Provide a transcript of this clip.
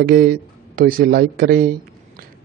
लगे तो इसे लाइक करें।